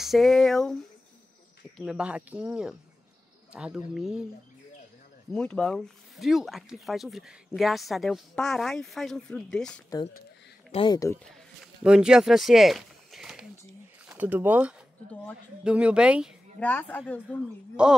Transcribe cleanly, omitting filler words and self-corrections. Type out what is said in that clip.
Seu. Aqui minha barraquinha. Tava dormindo. Muito bom. Frio. Aqui faz um frio. Engraçado é eu parar e faz um frio desse tanto. Tá é doido. Bom dia, Franciele. Bom dia. Tudo bom? Tudo ótimo. Dormiu bem? Graças a Deus, dormi, viu?